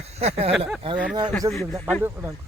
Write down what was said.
അല്ല, അത് പറഞ്ഞാൽ വിശ്വസിക്കില്ല. പണ്ട്.